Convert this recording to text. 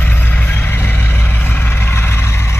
(no speech)